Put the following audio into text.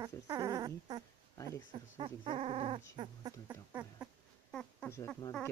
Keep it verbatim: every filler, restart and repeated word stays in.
Серсей и Алекс Русо Зигзаг Удачи. Вот тут такое. Уже от мамки.